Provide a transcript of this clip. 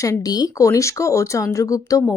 D Kanishka O Chandragupta.